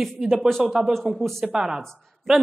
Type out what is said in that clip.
e depois soltar dois concursos separados. Para